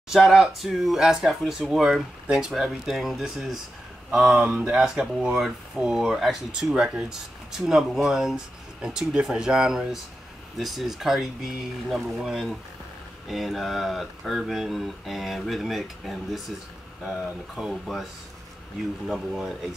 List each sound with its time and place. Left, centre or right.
0.1 s speech: centre
19.0 s speech: centre